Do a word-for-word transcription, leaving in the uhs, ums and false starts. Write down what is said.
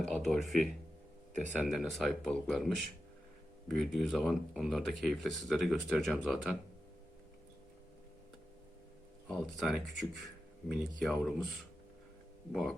Adolfi desenlerine sahip balıklarmış. Büyüdüğü zaman onları da keyifle sizlere göstereceğim zaten. altı tane küçük minik yavrumuz. Bu.